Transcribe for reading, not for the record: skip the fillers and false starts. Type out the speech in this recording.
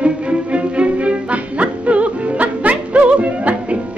Was lachst du, was weinst du, was ist